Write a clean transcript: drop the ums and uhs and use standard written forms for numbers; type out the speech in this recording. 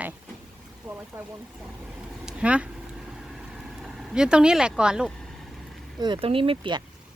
Well, like by 1 second. ฮะยืนตรงนี้แหละก่อนลูก เออ ตรงนี้ไม่เปียก